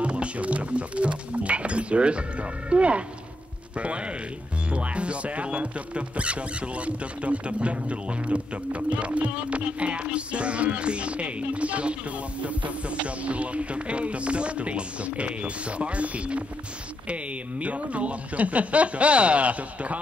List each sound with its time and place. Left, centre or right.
0.0 s speech: right